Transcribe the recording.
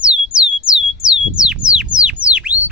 (no speech)